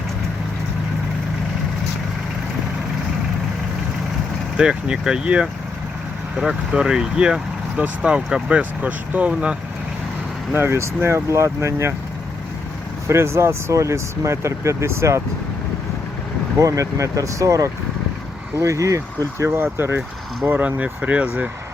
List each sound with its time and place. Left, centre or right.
4.5 s speech: centre
6.4 s speech: centre; by 9.6 s right
10.5 s speech: right
10.8 s speech: right
13.1 s speech: right
16.6 s speech: right
19.7 s speech: right
20.4 s speech: right